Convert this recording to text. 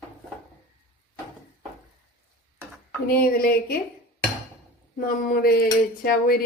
ഇനി ഇതിലേക്ക് നമ്മുടെ ചവ്വരി.